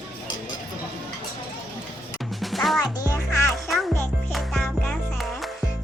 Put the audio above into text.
สวัสดีค่ะ ช่องเด็กเพตามกระแส